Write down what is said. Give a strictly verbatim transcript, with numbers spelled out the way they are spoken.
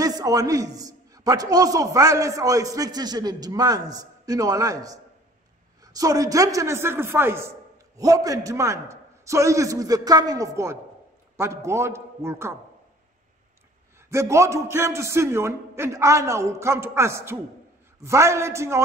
Our needs, but also violates our expectation and demands in our lives. So redemption and sacrifice, hope and demand. So it is with the coming of God. But God will come. The God who came to Simeon and Anna will come to us too, violating our